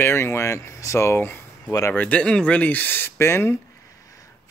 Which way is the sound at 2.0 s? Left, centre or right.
Left.